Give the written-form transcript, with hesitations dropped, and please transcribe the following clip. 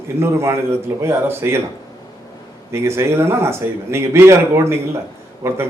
இன்னொரு மாநிலத்தில் போய் அரெஸ்ட் செய்யலாம். நீங்கள் செய்யலைன்னா நான் செய்வேன். நீங்கள் பீகாருக்கு ஓடுனீங்கல்ல, ஒருத்தன்.